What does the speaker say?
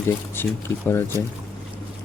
দেখছি কি করা যায়।